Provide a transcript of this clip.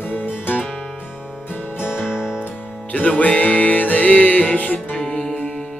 to the way they should be.